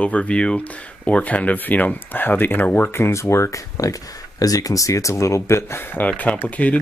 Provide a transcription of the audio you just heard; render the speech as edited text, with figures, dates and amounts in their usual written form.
Overview or kind of, you know, how the inner workings work. Like, as you can see, it's a little bit complicated.